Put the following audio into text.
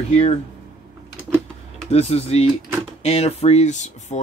Here, this is the antifreeze for